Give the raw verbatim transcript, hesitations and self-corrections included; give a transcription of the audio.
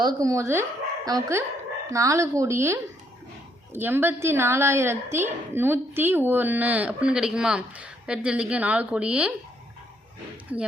வகுக்கும் போது நமக்கு நாலு கோடியே எண்பத்தி நாலாயிரத்தி நூற்றி ஒன்று அப்படின்னு கிடைக்குமா? எடுத்து எழுதிக்க. நாலு கோடியே.